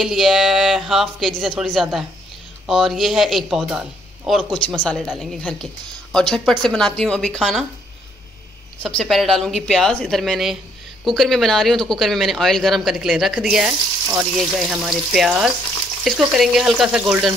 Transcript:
लिया है half KG से थोड़ी ज़्यादा है, और ये है एक पाव दाल और कुछ मसाले डालेंगे घर के। और झटपट से बनाती हूँ अभी खाना। सबसे पहले डालूँगी प्याज। इधर मैंने कुकर में बना रही हूँ तो कुकर में मैंने ऑयल गर्म करने के लिए रख दिया है। और ये गए हमारे प्याज। इसको करेंगे हल्का सा गोल्डन।